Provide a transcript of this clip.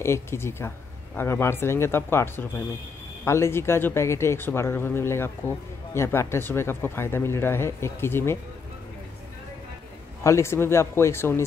1 KG का। अगर बाहर से लेंगे तो आपको 800 रुपये में। पार्ले जी का जो पैकेट है 112 रुपये में मिलेगा आपको। यहाँ पे 28 रुपये का आपको फ़ायदा मिल रहा है 1 केजी में। हॉर्लिक्स में भी आपको 119।